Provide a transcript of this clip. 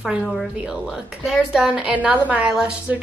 Final reveal look. The hair's done, and now that my eyelashes are